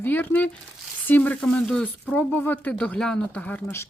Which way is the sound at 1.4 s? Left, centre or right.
Centre.